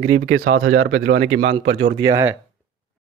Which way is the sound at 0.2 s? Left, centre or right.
Right.